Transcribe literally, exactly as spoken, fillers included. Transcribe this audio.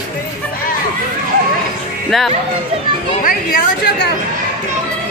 No. Wait, you gotta let Joe go.